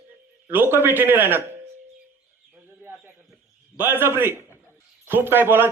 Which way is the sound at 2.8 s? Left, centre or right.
Right.